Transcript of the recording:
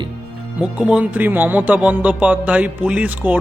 মুখ্যমন্ত্রী মমতা বন্দ্যোপাধ্যায় পুলিশ।